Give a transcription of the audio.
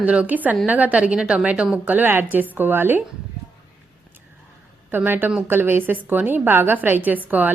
అందులోకి సన్నగా తరిగిన టొమాటో ముక్కలు యాడ్ చేసుకోవాలి. టొమాటో ముక్కలు వేసేసుకొని బాగా ఫ్రై చేసుకోవాలి.